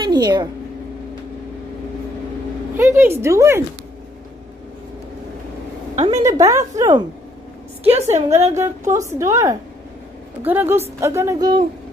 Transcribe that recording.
Here? What are you guys doing? I'm in the bathroom. Excuse me, I'm gonna go close the door. I'm gonna go.